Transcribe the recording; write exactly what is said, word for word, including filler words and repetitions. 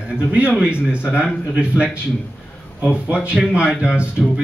And the real reason is that I'm a reflection of what Chiang Mai does to.